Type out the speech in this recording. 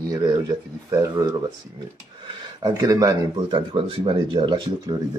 Oggetti di ferro e roba simile. Anche le mani è importante quando si maneggia l'acido cloridrico.